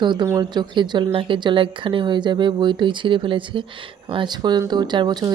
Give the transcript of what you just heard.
তো একদম ওর চোখের জল নাকের জল একখানে হয়ে যাবে, বইটই ছিঁড়ে ফেলেছে। আজ পর্যন্ত ওর 4 বছর।